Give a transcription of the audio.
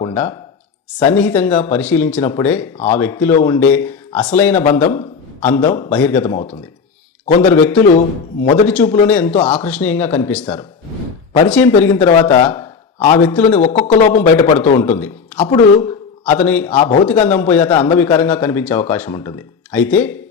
కాకుండా సన్నిహితంగా పరిశీలించినప్పుడే ఆ వ్యక్తిలో ఉండే అసలైన బంధం, అందం బహిర్గతమవుతుంది. కొందరు వ్యక్తులు మొదటి చూపులోనే ఎంతో ఆకర్షణీయంగా కనిపిస్తారు. పరిచయం పెరిగిన తర్వాత ఆ వ్యక్తిలోని ఒక్కొక్క లోపం బయటపడుతూ ఉంటుంది. అప్పుడు అతని ఆ భౌతిక అందం పోయి అతని అందవికారంగా కనిపించే అవకాశం ఉంటుంది. అయితే